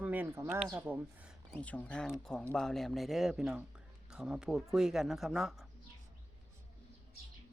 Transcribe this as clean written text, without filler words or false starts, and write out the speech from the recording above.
มเมนต์เข้ามาครับผมในช่องทางของบ่าวแหลมไดเด้อพี่น้อง เขามาพูดคุยกันนะครับเนาะ